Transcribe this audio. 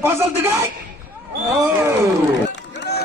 Pasal tigai. Oh.